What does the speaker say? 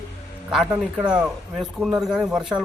Cotton ఇక్కడ వేసుకున్నారు కానీ వర్షాలు.